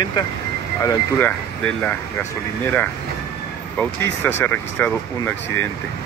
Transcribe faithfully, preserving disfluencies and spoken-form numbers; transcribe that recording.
A la altura de la gasolinera Bautista se ha registrado un accidente.